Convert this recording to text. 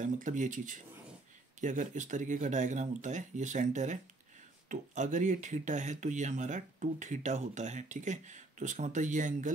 मतलब ये चीज़ कि अगर इस तरीके का डायग्राम होता है, ये सेंटर है, तो अगर ये थीटा है तो ये हमारा 2 थीटा होता है, ठीक है। तो इसका मतलब ये एंगल।